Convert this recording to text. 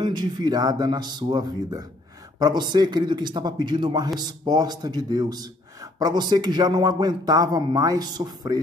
Grande virada na sua vida. Para você, querido, que estava pedindo uma resposta de Deus, para você que já não aguentava mais sofrer.